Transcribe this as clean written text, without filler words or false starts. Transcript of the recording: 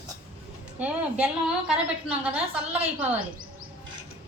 బెల్లం కరబెట్టుకున్నాం కదా, చల్లగా అయిపోవాలి.